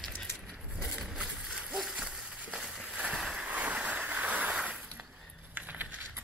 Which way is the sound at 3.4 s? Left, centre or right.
Right.